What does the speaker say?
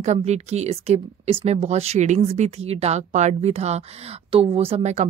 Complete की। इसमें बहुत शेडिंग्स भी थी, डार्क पार्ट भी था, तो वो सब मैं।